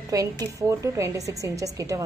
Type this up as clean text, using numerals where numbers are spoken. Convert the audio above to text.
24 to 26 inches கிட்ட.